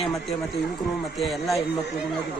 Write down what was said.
ಮತ್ತೆ ಮತ್ತೆ ಯುವಕರು ಮತ್ತೆ ಎಲ್ಲ ಹೆಣ್ಮಕ್ಳು.